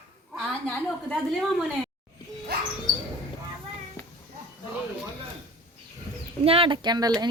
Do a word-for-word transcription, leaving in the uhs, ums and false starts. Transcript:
ആ ഞാൻ ലോക്കത് അതിലേ വാ മോനെ. ഞാൻ അടയ്ക്കണ്ടല്ലോ.